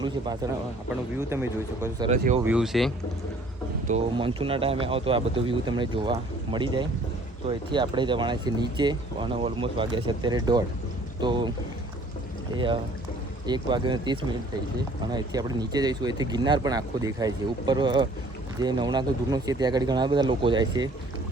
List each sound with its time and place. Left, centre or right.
1.3 s speech: centre
2.0 s speech: right
2.4 s speech: centre
3.8 s speech: centre
12.5 s speech: centre